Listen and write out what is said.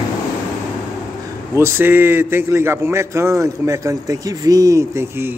Você tem que ligar para o mecânico, o mecânico tem que vir, tem que